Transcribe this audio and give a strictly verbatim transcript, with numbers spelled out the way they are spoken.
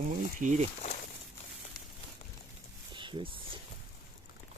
Ефірі. Щось.